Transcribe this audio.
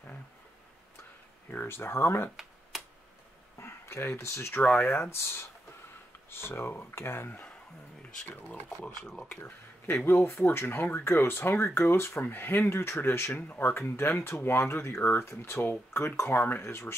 Okay. Here's the Hermit. Okay, this is Dryads. So again, let me just get a little closer look here. Okay, Wheel of Fortune, Hungry Ghosts. Hungry ghosts from Hindu tradition are condemned to wander the earth until good karma is